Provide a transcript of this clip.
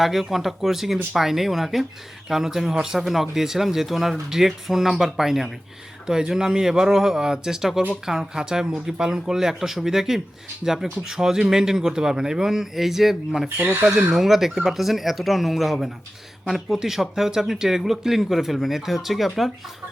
আগেও কন্ট্যাক্ট করেছি কিন্তু পাইনি ওনাকে, কারণ হচ্ছে আমি হোয়াটসঅ্যাপে নক দিয়েছিলাম, যেহেতু ওনার direct phone number পাইনি আমি। তো এই জন্য আমি এবারও চেষ্টা করব, কারণ খাঁচায় মুরগি পালন করলে একটা সুবিধা কি যে আপনি খুব সহজেই মেনটেন করতে পারবেন। এবং এই যে মানে ফ্লোরটা যে নোংরা দেখতে পারতেছেন, এতটাও নোংরা হবে না, মানে প্রতি সপ্তাহে হচ্ছে আপনি ট্রেগুলো ক্লিন করে ফেলবেন। এতে হচ্ছে কি আপনার